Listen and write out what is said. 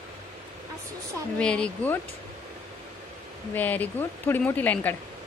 Very good, very good. थोडी मोठी line काढ.